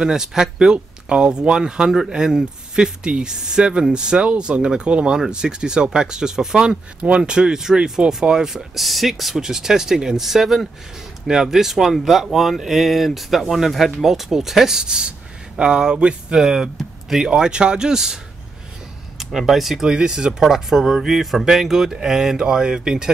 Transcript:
7S pack built of 157 cells. I'm going to call them 160 cell packs just for fun. 1, 2, 3, 4, 5, 6, which is testing, and 7. Now this one, that one, and that one have had multiple tests with the iChargers. And basically this is a product for a review from Banggood, and I have been